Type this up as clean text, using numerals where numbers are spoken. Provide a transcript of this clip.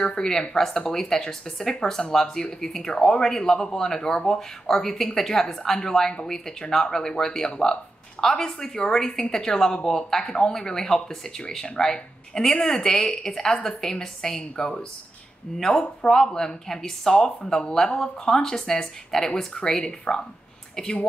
For you to impress the belief that your specific person loves you if you think you're already lovable and adorable, or if you think that you have this underlying belief that you're not really worthy of love. Obviously, if you already think that you're lovable, that can only really help the situation, right? In the end of the day, it's as the famous saying goes, no problem can be solved from the level of consciousness that it was created from. If you